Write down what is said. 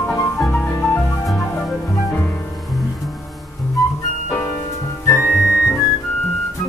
(no speech)